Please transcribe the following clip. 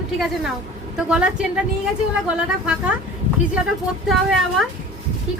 ঠিক আছে নাও। তো গলার চেনটা নিয়ে গেছে, ওলা গলাটা ফাঁকা, কিছু একটা পরতে হবে আবার। কি।